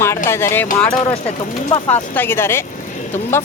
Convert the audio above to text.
ಮಾಡ್ತಾ ಇದ್ದಾರೆ. ಮಾಡೋರು ಅಷ್ಟೇ ತುಂಬ ಫಾಸ್ಟಾಗಿದ್ದಾರೆ, ತುಂಬ.